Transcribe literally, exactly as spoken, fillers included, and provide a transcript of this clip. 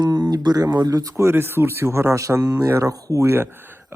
Не беремо людський ресурсів, Гараша не рахує.